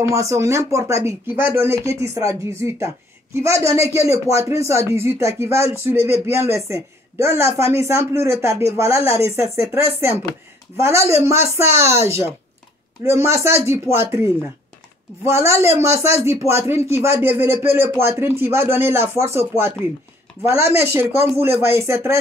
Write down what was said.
Information, n'importe habit qui va donner que tu seras 18 ans, qui va donner que le poitrine soit 18 ans, qui va soulever bien le sein. Dans la famille, sans plus retarder, voilà la recette, c'est très simple. Voilà le massage du poitrine. Voilà le massage du poitrine qui va développer le poitrine, qui va donner la force aux poitrines. Voilà mes chéris, comme vous le voyez, c'est très